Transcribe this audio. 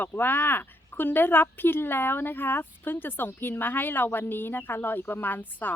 บอกว่าคุณได้รับ PIN แล้วนะคะ เพิ่งจะส่ง PIN มาให้เราวันนี้นะคะ รออีกประมาณ